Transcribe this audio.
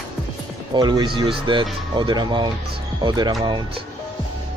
Always use that, other amount, other amount.